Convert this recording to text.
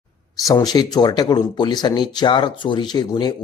संशयित चोरट्याकडून पोलिसांनी 4 चोरीचे गुन्हे.